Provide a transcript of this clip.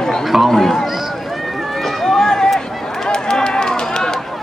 Collins.